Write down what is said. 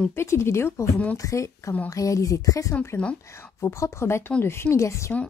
Une petite vidéo pour vous montrer comment réaliser très simplement vos propres bâtons de fumigation.